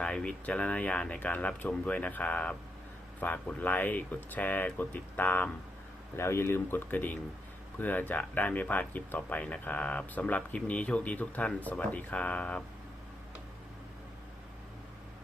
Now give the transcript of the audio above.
ช้วิจารณญาณในการรับชมด้วยนะครับ ฝากกดไลค์ กดแชร์ กดติดตาม แล้วอย่าลืมกดกระดิ่ง เพื่อจะได้ไม่พลาดคลิปต่อไปนะครับสำหรับคลิปนี้โชคดีทุกท่าน สวัสดีครับ